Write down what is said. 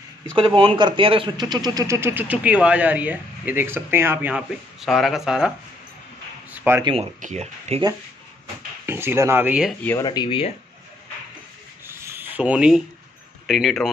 इसको जब ऑन करते हैं तो इसमें चु चु चु चु चु चु चु की आवाज़ आ रही है। ये देख सकते हैं आप, यहाँ पे सारा का सारा स्पार्किंग हो रखी है, ठीक है। सीलन आ गई है। ये वाला टीवी है सोनी ट्रिनिट्रॉन।